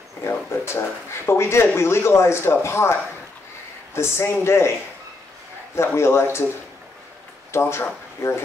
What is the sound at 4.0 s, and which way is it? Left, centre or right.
Speech, left.